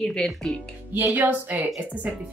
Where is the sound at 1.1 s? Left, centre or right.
Right.